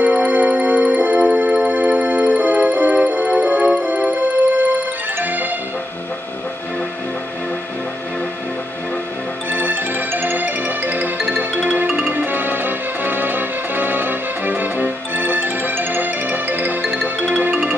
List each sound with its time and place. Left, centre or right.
0.0 s music: right
9.5 s music: right